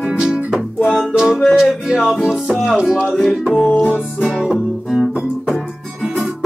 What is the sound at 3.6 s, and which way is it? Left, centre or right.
Music, left.